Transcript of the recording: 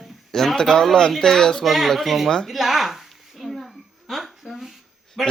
ఎంత కావాలో అంతే వేసుకోండి లక్ష్మమ్మ. ಇಲ್ಲ.